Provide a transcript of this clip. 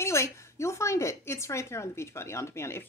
Anyway, you'll find it. It's right there on the Beachbody On Demand. If